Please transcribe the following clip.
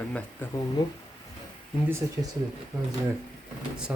Mətbəx olunub. İndi isə keçirik mənzilin.